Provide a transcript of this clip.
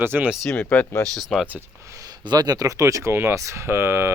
Резина 7,5 на 16. Задня трьохточка у нас.